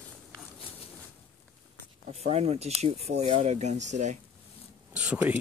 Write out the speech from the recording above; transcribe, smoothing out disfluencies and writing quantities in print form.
A friend went to shoot fully auto guns today. Sweet.